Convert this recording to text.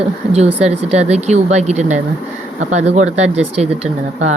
Juice അടിച്ചിട്ട് അത് ക്യൂബാക്കിയിട്ടുണ്ടായിരുന്നു. അപ്പോൾ അത് കൊടുത്ത് അഡ്ജസ്റ്റ് ചെയ്തിട്ടുണ്ടായിരുന്നു. അപ്പോൾ.